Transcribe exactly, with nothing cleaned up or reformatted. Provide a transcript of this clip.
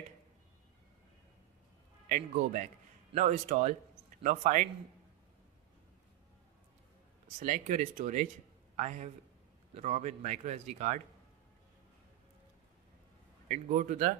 And go back. Now install. Now find, select your storage. I have ROM in micro S D card and go to the